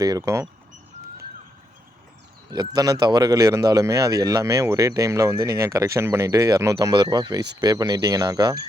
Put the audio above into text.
இருக்கும். எத்தனை தவறுகள் இருந்தாலுமே அது எல்லாமே ஒரே டைமில் வந்து நீங்கள் கரெக்ஷன் பண்ணிவிட்டு 250 ரூபா ஃபீஸ் பே பண்ணிட்டீங்கனாக்கா.